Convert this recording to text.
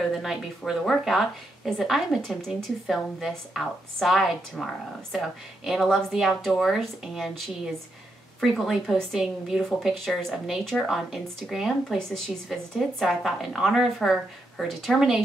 The night before the workout is that I'm attempting to film this outside tomorrow. So Anna loves the outdoors and she is frequently posting beautiful pictures of nature on Instagram, places she's visited. So I thought in honor of her determination.